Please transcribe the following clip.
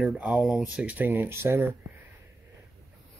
All on 16-inch center.